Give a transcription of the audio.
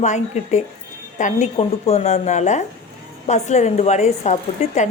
வாங்கிக்கிட்டேன். தண்ணி கொண்டு போனதுனால பஸ்ஸில் 2 வடையை சாப்பிட்டு தண்ணி.